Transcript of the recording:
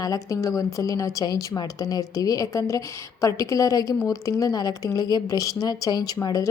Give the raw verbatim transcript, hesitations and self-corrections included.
ನಾಲ್ಕು ತಿಂಗ್ಳಿಗೆ ಒಂದ್ಸಲ ನಾವು ಚೇಂಜ್ ಮಾಡ್ತಾನೆ ಇರ್ತೀವಿ. ಯಾಕಂದರೆ ಪರ್ಟಿಕ್ಯುಲರಾಗಿ ಮೂರು ತಿಂಗಳು ನಾಲ್ಕು ತಿಂಗಳಿಗೆ ಬ್ರಷ್ನ ಚೇಂಜ್ ಮಾಡಿದ್ರೆ.